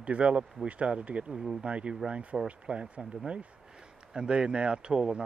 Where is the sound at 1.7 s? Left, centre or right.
Right.